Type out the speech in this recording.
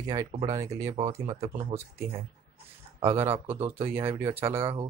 की हाइट को बढ़ाने के लिए बहुत ही महत्वपूर्ण हो सकती हैं। अगर आपको दोस्तों यह वीडियो अच्छा लगा हो।